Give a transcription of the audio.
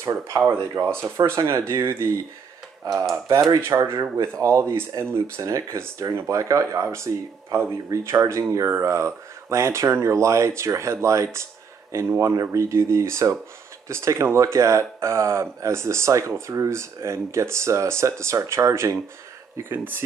Sort of power they draw. So first I'm going to do the battery charger with all these Eneloops in it, because during a blackout you're obviously probably recharging your lantern, your lights, your headlights, and want to redo these. So just taking a look at as this cycle throughs and gets set to start charging, you can see.